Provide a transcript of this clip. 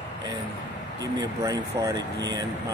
And give me a brain fart again.